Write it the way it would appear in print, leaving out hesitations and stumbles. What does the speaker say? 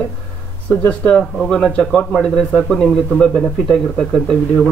So just ಅವುಗಳನ್ನ checkout ಮಾಡಿದರೆ ಸಾಕು, ನಿಮಗೆ ತುಂಬ ಬೆನಿಫಿಟ್ ಆಗಿರ್ತಕ್ಕಂಥ ವಿಡಿಯೋಗಳು.